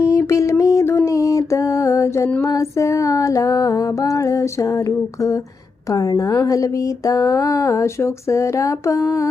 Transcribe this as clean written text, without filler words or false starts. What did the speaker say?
फिल्मी दुनियेत जन्मास आला बाळ शाहरुख. पाळणा हलविता अशोक सराफ.